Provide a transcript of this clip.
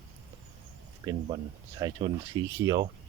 เป็นบอนชายชนสีเขียว